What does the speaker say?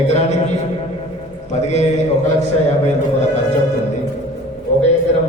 ఎకరానికి 1,50,000 రూపాయల ఖర్చు అవుతుంది. ఒక ఎకరం.